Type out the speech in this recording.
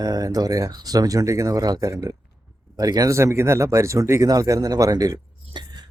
എന്താ പറയുക, ശ്രമിച്ചുകൊണ്ടിരിക്കുന്ന കുറേ ആൾക്കാരുണ്ട്. ഭരിക്കാൻ ശ്രമിക്കുന്നതല്ല, ഭരിച്ചുകൊണ്ടിരിക്കുന്ന ആൾക്കാരെന്ന് തന്നെ പറയേണ്ടി വരും.